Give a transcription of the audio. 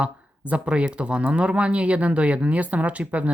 zaprojektowana. Normalnie 1 do 1. Jestem raczej pewny,